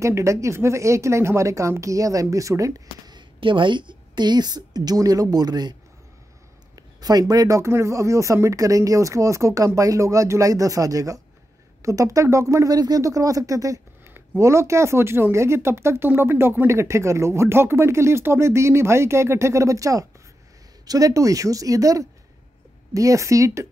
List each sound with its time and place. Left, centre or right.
0.0 s speech: right
3.7 s speech: right
12.7 s speech: right
13.0 s speech: right